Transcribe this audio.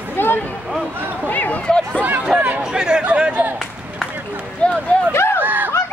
Touch it, touch it. Straight ahead, Jack. Down, down, down.